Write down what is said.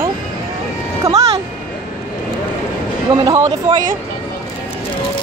Come on. You want me to hold it for you?